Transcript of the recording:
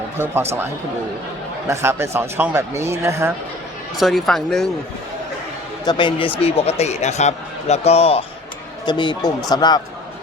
เพิ่มความสว่างให้คุณดูนะครับ เป็น 2 ช่องแบบนี้นะฮะ ส่วนอีกฝั่งหนึ่ง จะเป็น USB ปกตินะครับ แล้วก็ จะมีปุ่มสำหรับ